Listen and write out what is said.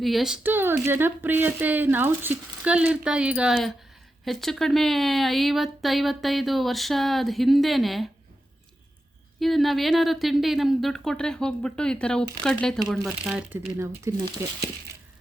ಎಷ್ಟು ಜನಪ್ರಿಯತೆ. ನಾವು ಚಿಕ್ಕಲ್ಲಿರ್ತಾ, ಈಗ ಹೆಚ್ಚು ಕಡಿಮೆ 50-55 ವರ್ಷದ ಹಿಂದೆಯೇ ಇದು ನಾವೇನಾದ್ರು ತಿಂಡಿ ನಮ್ಗೆ ದುಡ್ಡು ಕೊಟ್ಟರೆ ಹೋಗ್ಬಿಟ್ಟು ಈ ಥರ ಉಪ್ಪು ಕಡಲೆ ತೊಗೊಂಡು ಬರ್ತಾ ಇರ್ತಿದ್ವಿ ನಾವು ತಿನ್ನೋಕ್ಕೆ.